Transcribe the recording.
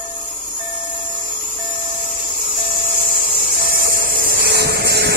(no speech)